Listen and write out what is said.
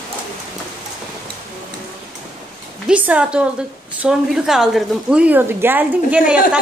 Bir saat oldu. Songül'ü kaldırdım. Uyuyordu. Geldim gene yatak.